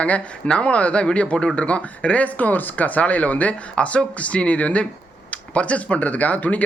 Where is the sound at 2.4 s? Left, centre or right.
Left.